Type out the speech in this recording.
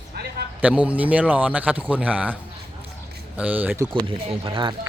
แต่มุมนี้ไม่ร้อนนะคะ ทุกคนค่ะ เออ ให้ทุกคนเห็นองค์พระธาตุ